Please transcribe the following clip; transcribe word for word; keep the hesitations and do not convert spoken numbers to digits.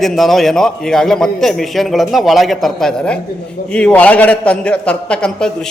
ದಿಂದನೋ ಏನೋ ಈಗಾಗಲೇ ಮತ್ತೆ ಮಿಷನ್ಗಳನ್ನು ಒಳಗೆ ತರ್ತಾ ಇದ್ದಾರೆ. ಈ ಒಳಗಡೆ ತಂದೆ ತರ್ತಕ್ಕಂಥ ದೃಶ್ಯ.